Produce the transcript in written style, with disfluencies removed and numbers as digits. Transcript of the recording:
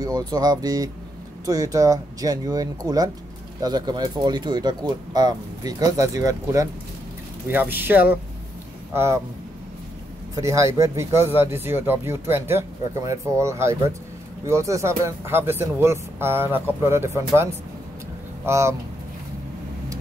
We also have the Toyota genuine coolant that's recommended for all the Toyota vehicles. That's the red coolant. We have Shell for the hybrid vehicles, that is 0W20, recommended for all hybrids. We also have this in Wolf and a couple other different brands.